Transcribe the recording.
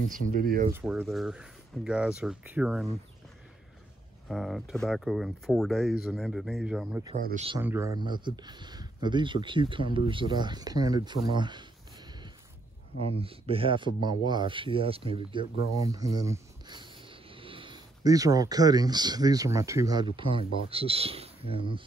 Some videos where the guys are curing tobacco in 4 days in Indonesia. I'm going to try this Sundrying method. Now these are cucumbers that I planted for on behalf of my wife. She asked me to grow them, and then these are all cuttings. These are my two hydroponic boxes, and